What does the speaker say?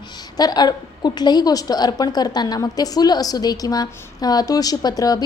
तर कुठलंही गोष्ट अर्पण करताना मग ते फुलं असू दे किंवा तुळशीपत्र.